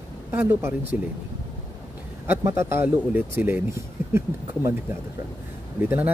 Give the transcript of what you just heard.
Talo pa rin si Leni. At matatalo ulit si Leni. Kumandidato siya. Ulitin na.